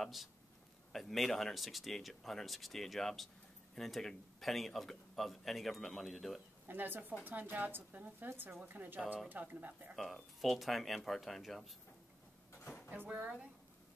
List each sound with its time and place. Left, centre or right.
0.0 s speech: centre
6.7 s speech: right
8.3 s speech: right
8.6 s speech: right
9.9 s speech: centre
12.6 s vehicle: left